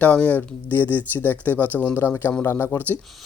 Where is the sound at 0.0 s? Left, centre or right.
Left.